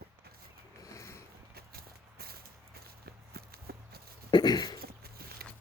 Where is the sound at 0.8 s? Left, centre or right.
Left.